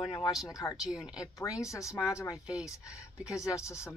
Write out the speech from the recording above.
And watching the cartoon, it brings a smile to my face because that's just